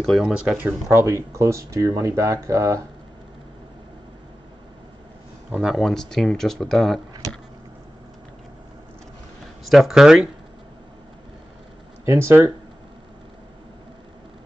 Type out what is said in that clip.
Almost got your probably close to your money back on that one team just with that. Steph Curry, insert.